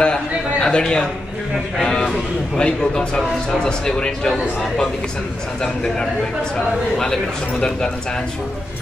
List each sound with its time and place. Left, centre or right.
0.0 s a man's voice: centre